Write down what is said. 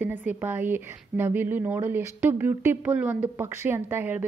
ಸಿಪಾಯಿ. ನವಿಲು ನೋಡಲು ಎಷ್ಟು ಬ್ಯೂಟಿಫುಲ್ ಒಂದು ಪಕ್ಷಿ ಅಂತ ಹೇಳ್ಬೇಕು.